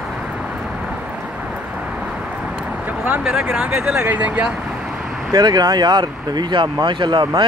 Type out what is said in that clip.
شبو خان، میرا گراں کیسے لگا ای سنگیا؟ تیرا گراں یار نوید شاہ، ماشاءاللہ، میں۔